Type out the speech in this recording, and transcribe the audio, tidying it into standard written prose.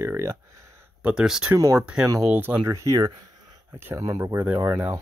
Area. But there's two more pinholes under here. I can't remember where they are now.